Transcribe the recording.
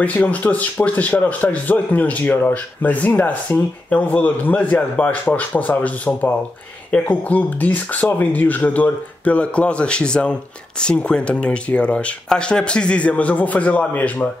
O Benfica mostrou-se disposto a chegar aos tais 18 milhões de euros, mas ainda assim é um valor demasiado baixo para os responsáveis do São Paulo. É que o clube disse que só venderia o jogador pela cláusula de rescisão de 50 milhões de euros. Acho que não é preciso dizer, mas eu vou fazer lá a mesma.